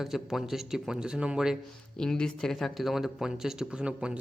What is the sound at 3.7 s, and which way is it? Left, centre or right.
Speech, right.